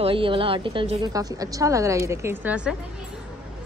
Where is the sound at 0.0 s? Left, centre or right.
Right; by 2.7 s centre.